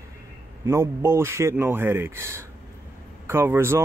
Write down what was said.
No bullshit, no headaches. Covers on.